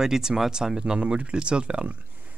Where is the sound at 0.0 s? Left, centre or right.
Centre.